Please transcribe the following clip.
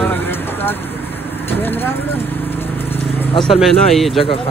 असल में ना ये जगह।